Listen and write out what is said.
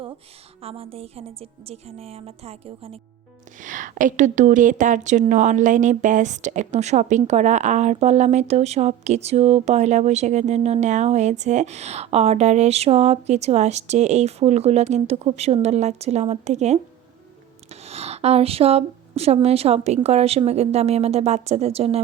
আমাদের এখানে যেখানে আমরা থাকি ওখানে একটু দূরে, তার জন্য অনলাইনে বেস্ট একদম শপিং করা। আর বললামই তো সব কিছু পয়লা বৈশাখের জন্য নেওয়া হয়েছে, অর্ডারের সব কিছু আসছে। এই ফুলগুলো কিন্তু খুব সুন্দর লাগছিল আমার থেকে। আর সব সময় শপিং করার সময় কিন্তু আমি আমাদের বাচ্চাদের জন্য।